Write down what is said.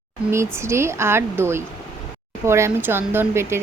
মিছরি আর দই। পরে আমি চন্দন বেটে।